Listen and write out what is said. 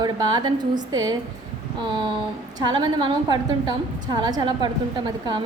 ఆవిడ బాధను చూస్తే చాలామంది మనం పడుతుంటాం, చాలా చాలా పడుతుంటాం, అది కామన్.